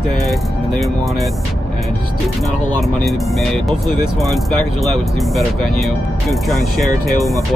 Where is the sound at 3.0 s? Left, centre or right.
Centre.